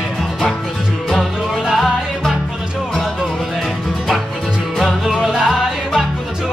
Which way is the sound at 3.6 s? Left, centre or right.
Centre.